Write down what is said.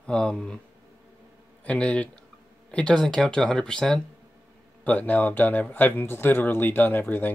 And it doesn't count to 100%, but now I've literally done everything.